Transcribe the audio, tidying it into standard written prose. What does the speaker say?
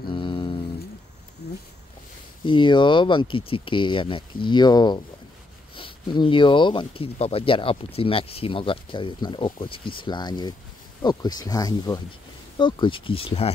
Jó van, kicsikéjemek, jó van. Jó van, kisbaba, gyere, apuci megsimogatja őt, mert okos kislány ő. Okos lány vagy, okos kislány.